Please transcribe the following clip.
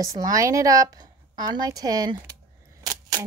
Just line it up on my tin and